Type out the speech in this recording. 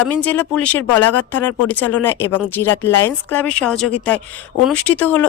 গ্রামীণ জেলা পুলিশের বলাগড় থানার পরিচালনা এবং জিরাট লায়ন্স ক্লাবের সহযোগিতায় অনুষ্ঠিত হল।